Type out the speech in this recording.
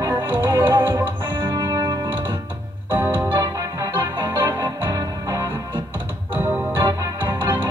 Her face.